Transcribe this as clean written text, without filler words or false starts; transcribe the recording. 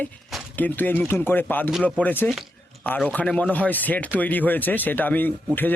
কিন্তু এই নতুন করে পাতগুলো পড়েছে, আর ওখানে মনে হয় সেট তৈরি হয়েছে, সেটা আমি উঠে।